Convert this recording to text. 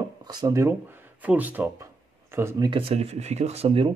خصنا نديرو full stop. فملي كتسالي الفكرة خصنا نديرو.